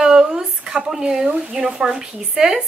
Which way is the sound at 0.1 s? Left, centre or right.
Centre.